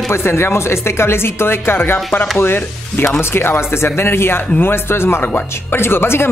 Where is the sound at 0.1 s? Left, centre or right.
Left.